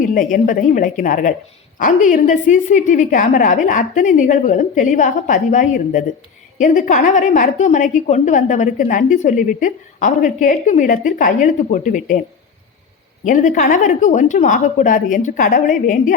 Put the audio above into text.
இல்லை என்பதையும் விளக்கினார்கள். அங்கு இருந்த சிசிடிவி கேமராவில் அத்தனை நிகழ்வுகளும் தெளிவாக பதிவாகி இருந்தது. எனது கணவரை மருத்துவமனைக்கு கொண்டு வந்தவருக்கு நன்றி சொல்லிவிட்டு அவர்கள் கேட்கும் இடத்தில் கையெழுத்து போட்டு விட்டேன். எனது கணவருக்கு ஒன்றும் ஆகக்கூடாது என்று கடவுளை வேண்டி.